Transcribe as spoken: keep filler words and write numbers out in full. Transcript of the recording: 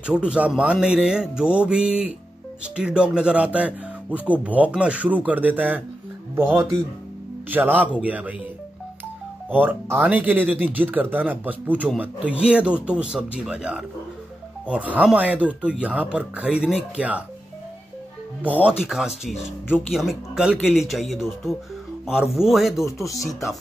छोटू साहब मान नहीं रहे हैं, जो भी स्ट्रीट डॉग नजर आता है उसको भौंकना शुरू कर देता है। बहुत ही चालाक हो गया है भाई ये, और आने के लिए तो इतनी जिद करता है ना, बस पूछो मत। तो ये है दोस्तों वो सब्जी बाजार, और हम आए हैं दोस्तों यहाँ पर खरीदने क्या बहुत ही खास चीज जो कि हमें कल के लिए चाहिए दोस्तों, और वो है दोस्तों सीताफल।